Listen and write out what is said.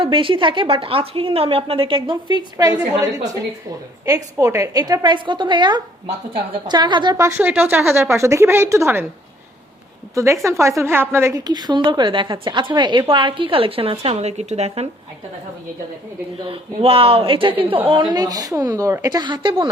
বেশি থাকে, বাট আজকে কিন্তু আমি আপনাদেরকে একদম ফিক্সড প্রাইসে বলে দিচ্ছি। এক্সপোর্টের। এক্সপোর্টের। এটার প্রাইস কত ভাইয়া? মাত্র 4500। 4500। এটাও 4500। দেখি ভাই, একটু ধরেন তো। দেখছেন ফয়সাল ভাই আপনাদেরকে কি সুন্দর করে দেখাচ্ছে। আচ্ছা ভাই, এরপর আর কি কালেকশন আছে আমাদেরকে একটু দেখান। একটা দেখাবো, এটা দেখেন, এটা কিন্তু ওয়াও, এটা কিন্তু অনেক সুন্দর। এটা হাতে বোনা।